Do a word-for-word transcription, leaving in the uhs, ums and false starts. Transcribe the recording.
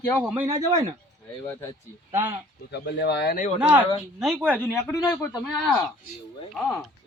કેવા હમય ના જવાય ને. હા, એ વાત સાચી. તાણ. કોઈ ખબર લેવા આયા નહીં ઓટો ના મારવા? નહીં, કોઈ હજુ નીકળ્યું નહીં કોઈ, તમે આયા. એવું હે? હા.